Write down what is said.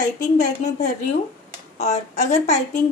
Piping bag में भर रही हूँ। और अगर पाइपिंग